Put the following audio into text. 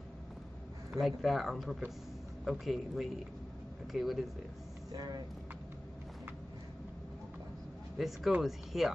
Like that on purpose. Okay, wait. Okay, what is this? Derek. This goes here.